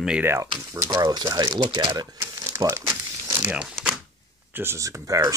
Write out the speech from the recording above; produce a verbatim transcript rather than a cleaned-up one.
Made out, regardless of how you look at it. But, you know, just as a comparison.